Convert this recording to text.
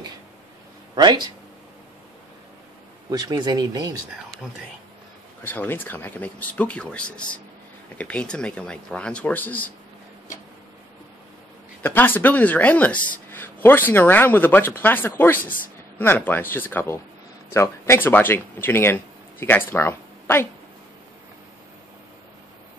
Right? Which means they need names now, don't they? Of course, Halloween's coming. I can make them spooky horses. I could paint them, make them like bronze horses. The possibilities are endless. Horsing around with a bunch of plastic horses. Not a bunch, just a couple. So, thanks for watching and tuning in. See you guys tomorrow. Bye.